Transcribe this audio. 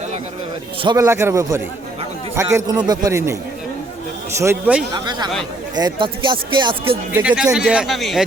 সব এলাকার ব্যাপারী, ফাঁকের কোনো ব্যাপারই নেই। শহীদ ভাই, তাতে কি আজকে দেখেছেন যে?